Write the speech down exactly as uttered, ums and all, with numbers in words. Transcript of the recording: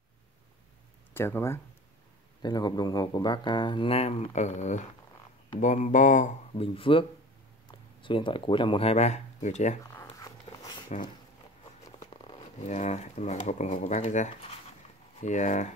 Chào các bác, đây là hộp đồng hồ của bác Nam ở Bom Bo, Bình Phước. Số điện thoại cuối là một hai ba, gửi cho em. Đó. Thì, à, em mở hộp đồng hồ của bác ra. Thì à,